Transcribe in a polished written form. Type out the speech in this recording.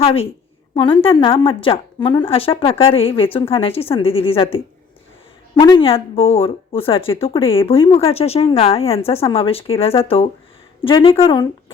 खावी म्हणून त्यांना मज्जा म्हणून अशा प्रकारे वेचून खाण्याची संधी दिली जाते. म्हणून यात बोर, ऊसाचे तुकडे, भुईमुगाच्या शेंगा यांचा समावेश केला जातो, जेणेकरून.